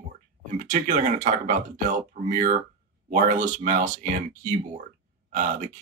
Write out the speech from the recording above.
In particular, I'm going to talk about the Dell Premier wireless mouse and keyboard, the